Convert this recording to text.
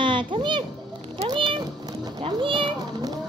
Come here. Come here. Come here.